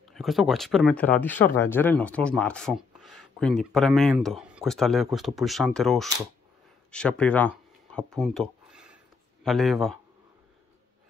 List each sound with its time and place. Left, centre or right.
0.1 s speech: centre